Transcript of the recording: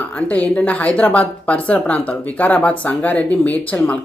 అంటే ఏంటంటే హైదరాబాద్ పరిసర ప్రాంతాలు వికారాబాద్, సంగారెడ్డి, మేడ్చల్,